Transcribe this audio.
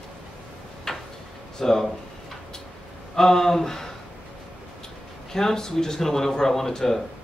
So, camps, we just kind of went over. I wanted to